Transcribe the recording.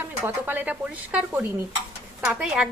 আমি গতকাল এটা পরিষ্কার করিনি, তাতেই।